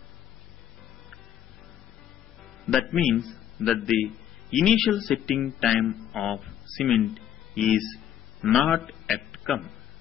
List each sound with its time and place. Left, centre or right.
2.6 s a man's voice: centre